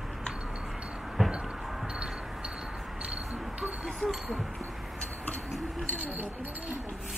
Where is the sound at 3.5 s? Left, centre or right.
Right.